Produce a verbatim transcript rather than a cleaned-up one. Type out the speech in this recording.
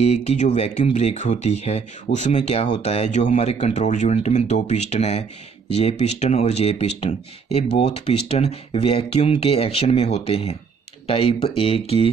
ए की जो vacuum break होती है उसमें क्या होता है, जो हमारे कंट्रोल यूनिट में दो पिस्टन है, ये पिस्टन और ये पिस्टन, ये both piston vacuum के एक्शन में होते हैं। टाइप ए की।